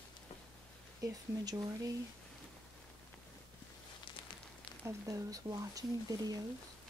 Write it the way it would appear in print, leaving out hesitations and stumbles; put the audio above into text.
If majority of those watching videos.